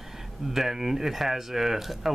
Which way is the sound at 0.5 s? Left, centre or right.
Centre.